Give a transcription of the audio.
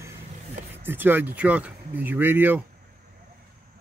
Inside the truck, there's your radio.